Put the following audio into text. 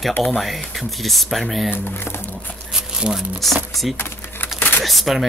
Got all my completed Spider-Man ones. See? The Spider-Man.